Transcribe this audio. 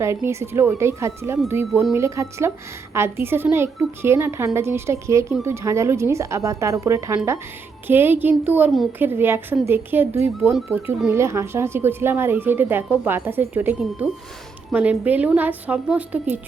Sprite নিয়ে এসেছিলো, ওইটাই খাচ্ছিলাম, দুই বোন মিলে খাচ্ছিলাম। আর দিশা সোনা একটু খেয়ে না, ঠান্ডা জিনিসটা খেয়ে কিন্তু ঝাঁঝালো জিনিস আবার তার উপরে ঠান্ডা খেয়েই কিন্তু ওর মুখের রিয়াকশান দেখে দুই বোন প্রচুর মিলে হাসাহাসি করছিলাম। আর এই সাইডে দেখো বাতাসের চোটে কিন্তু মানে বেলুন আর সমস্ত কিছু।